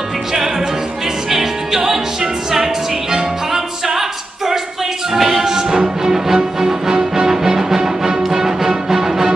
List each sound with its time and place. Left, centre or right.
1.3 s music: centre
5.1 s music: centre